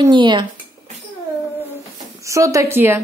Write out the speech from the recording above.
Ні. Що таке?